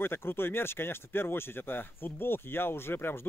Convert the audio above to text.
Какой-то крутой мерч, конечно, в первую очередь это футболки. Я уже прям жду.